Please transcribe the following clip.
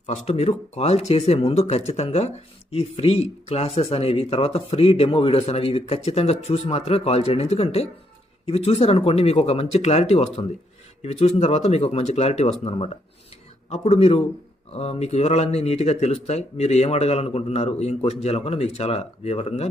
First మీరు call చేసే ముందు ఖచ్చితంగా ఈ ఫ్రీ క్లాసెస్ అనేవి, తర్వాత free demo videos అనేవి ఇవి ఖచ్చితంగా చూసి మాత్రమే కాల్ చేయండి. ఎందుకంటే ఇవి చూసారనుకోండి, మీకు ఒక మంచి క్లారిటీ వస్తుంది. ఇవి చూసిన తర్వాత మీకు ఒక మంచి క్లారిటీ వస్తుంది అనమాట. అప్పుడు మీరు మీకు వివరాలన్నీ నీట్గా తెలుస్తాయి. మీరు ఏం అడగాలనుకుంటున్నారు, ఏం క్వశ్చన్ చేయాలనుకున్నా మీకు చాలా వివరంగా.